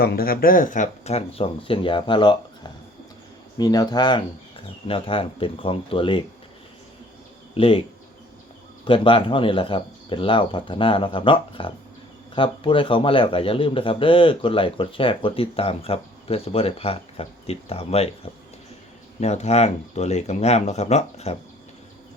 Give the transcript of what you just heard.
ช่องนะครับเด้อครับข้างส่องเสียงยาพาเลาะครับ มีแนวทางครับแนวทางเป็นของตัวเลข เลข เพื่อนบ้านเฮานี่แหละครับ เป็นเล่าวพัฒนาเนาะครับเนาะครับ ครับผู้ใดเข้ามาแล้วก็อย่าลืมนะครับ เด้อกดไลค์กดแชร์กดติดตามครับ เพื่อจะบ่ได้พลาดครับ ติดตามไว้ครับ แนวทางตัวเลขงามๆเนาะครับเนาะครับ